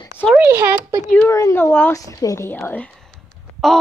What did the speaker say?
Sorry, Heck, but you were in the last video.